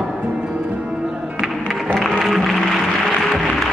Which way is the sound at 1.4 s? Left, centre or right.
Centre.